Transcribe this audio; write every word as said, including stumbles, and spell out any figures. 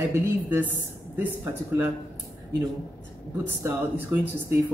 I believe this, this particular, you know, boot style is going to stay for.